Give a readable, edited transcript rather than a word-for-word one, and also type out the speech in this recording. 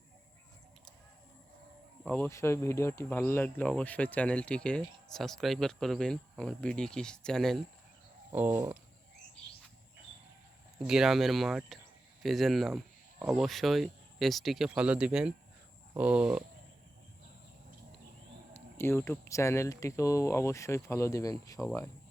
অবশ্যই ভিডিওটি ভালো লাগলে অবশ্যই চ্যানেলটিকে সাবস্ক্রাইবার করবেন, আমার বিডি কৃষি চ্যানেল ও গ্রামের মাঠ পেজের নাম। অবশ্যই পেজটিকে ফলো দিবেন ও ইউটিউব চ্যানেলটিকেও অবশ্যই ফলো দিবেন সবাই।